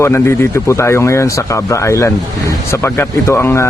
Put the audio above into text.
Nandito po tayo ngayon sa Cabra Island sapagkat ito ang